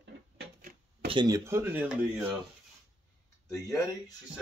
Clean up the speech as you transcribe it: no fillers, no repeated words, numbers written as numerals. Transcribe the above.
Can you put it in the Yeti? She said.